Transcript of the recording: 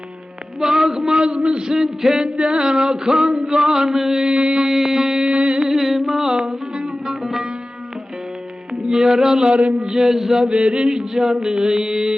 Bakmaz mısın tenden akan kanıma? Yaralarım ceza verir canıma.